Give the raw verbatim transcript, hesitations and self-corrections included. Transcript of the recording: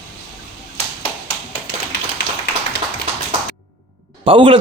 Pavagada.